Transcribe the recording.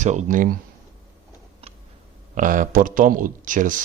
Одним портом через.